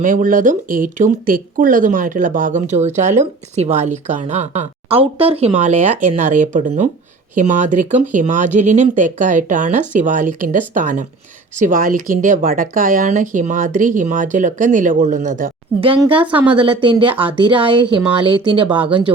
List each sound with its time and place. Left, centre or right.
0.0 s speech: right
16.2 s a woman's voice: centre
16.6 s speech: right